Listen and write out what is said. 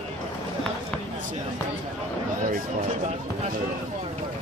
Very quiet.